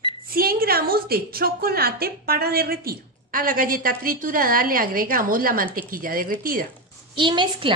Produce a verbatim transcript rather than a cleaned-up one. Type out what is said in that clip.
cien gramos de chocolate para derretir. A la galleta triturada le agregamos la mantequilla derretida y mezclamos.